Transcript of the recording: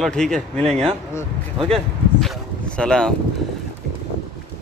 चलो ठीक है, मिलेंगे। हाँ ओके, सलाम।